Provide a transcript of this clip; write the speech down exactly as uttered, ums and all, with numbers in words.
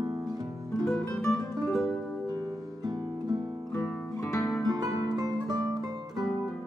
(no speech)